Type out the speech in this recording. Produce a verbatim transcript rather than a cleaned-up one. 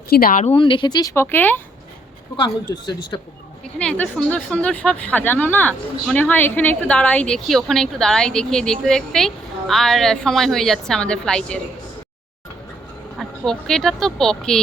কি দারুণ দেখেছিস পকে? তোকে আঙুল চষছে, ডিস্টার্ব করবে না। এখানে এত সুন্দর সুন্দর সব সাজানো না, মনে হয় এখানে একটু দাঁড়াই দেখি, ওখানে একটু দাঁড়াই দেখি, দেখতে দেখতেই আর সময় হয়ে যাচ্ছে আমাদের ফ্লাইটের। আর পকেটা তো পকে।